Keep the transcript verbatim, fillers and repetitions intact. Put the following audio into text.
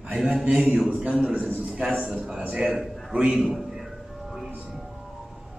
Ahí va el medio buscándolos en sus casas para hacer ruido.